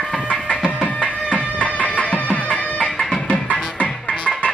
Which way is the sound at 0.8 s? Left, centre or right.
Left.